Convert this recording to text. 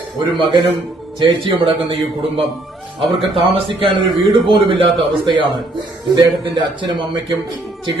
ഒരു മകനും ചേച്ചിയും അടങ്ങുന്ന ഈ കുടുംബം, അവർക്ക് താമസിക്കാൻ ഒരു വീട് പോലുമില്ലാത്ത അവസ്ഥയാണ്. ഇദ്ദേഹത്തിന്റെ അച്ഛനും അമ്മയ്ക്കും ചികിത്സ.